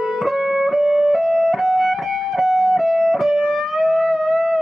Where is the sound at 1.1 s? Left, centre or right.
Centre.